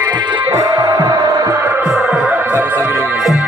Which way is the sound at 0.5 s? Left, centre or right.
Right.